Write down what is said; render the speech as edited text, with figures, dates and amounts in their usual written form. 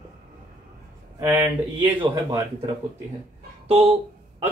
And ये जो है बाहर की तरफ होती है। तो।